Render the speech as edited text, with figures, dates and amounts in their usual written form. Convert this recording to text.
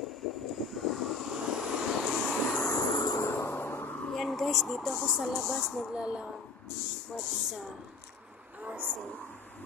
Yan guys, dito ako sa labas naglalakad sa aso.